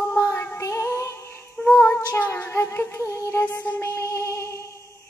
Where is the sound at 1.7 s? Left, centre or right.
Left.